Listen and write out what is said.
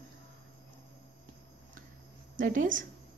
That is